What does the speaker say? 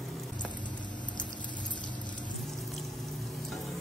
(no speech)